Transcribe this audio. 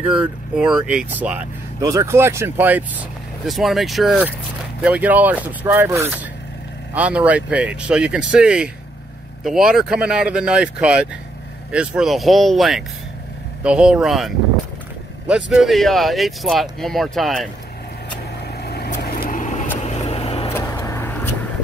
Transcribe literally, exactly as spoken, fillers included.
Or eight slot. Those are collection pipes. Just want to make sure that we get all our subscribers on the right page. So you can see the water coming out of the knife cut is for the whole length, the whole run. Let's do the uh, eight slot one more time.